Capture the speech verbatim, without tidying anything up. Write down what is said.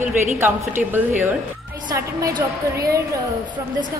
Feel really comfortable here. I started my job career uh, from this company.